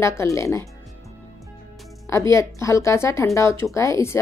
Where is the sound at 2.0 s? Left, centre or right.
Left.